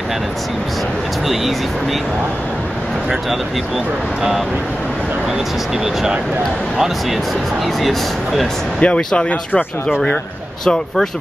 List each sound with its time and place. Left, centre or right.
1.2 s speech: centre
3.1 s speech: centre
8.8 s speech: left
10.6 s speech: centre